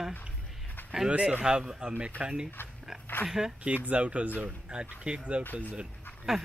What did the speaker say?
We also have a mechanic, Kiggs AutoZone, at Kiggs AutoZone.